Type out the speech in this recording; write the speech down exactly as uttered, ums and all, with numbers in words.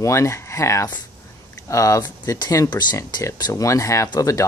One half of the ten percent tip. So one half of a dollar.